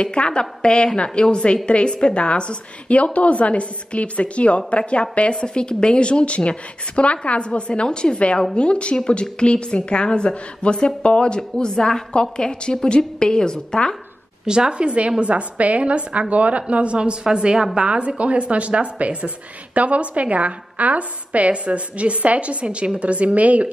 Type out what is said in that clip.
Cada perna eu usei 3 pedaços e eu tô usando esses clips aqui, ó, pra que a peça fique bem juntinha. Se por um acaso você não tiver algum tipo de clips em casa, você pode usar qualquer tipo de peso, tá? Já fizemos as pernas, agora nós vamos fazer a base com o restante das peças. Então, vamos pegar as peças de 7,5 centímetros.